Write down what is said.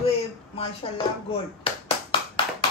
माशाल्लाह गोल्ड।